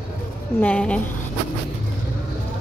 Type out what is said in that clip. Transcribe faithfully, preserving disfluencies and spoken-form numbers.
Mà.